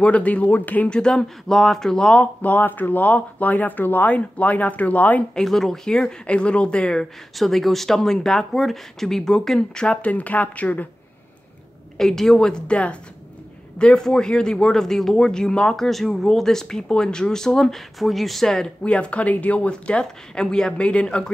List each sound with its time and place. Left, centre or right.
0.0 s speech: left
0.8 s speech: centre
2.4 s speech: left
5.3 s speech: centre
5.9 s speech: centre
7.3 s speech: centre
10.0 s speech: left
12.0 s speech: centre
15.8 s speech: centre; by 21.2 s left